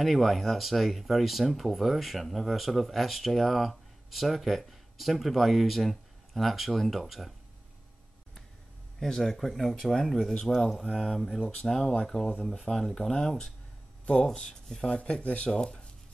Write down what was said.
Anyway, that's a very simple version of a sort of SJR circuit, simply by using an axial inductor. Here's a quick note to end with as well. It looks now like all of them have finally gone out, but if I pick this up,